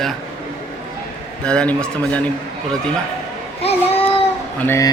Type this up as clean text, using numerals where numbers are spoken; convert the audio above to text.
દાદાની મસ્ત મજાની પ્રતિમા. અને.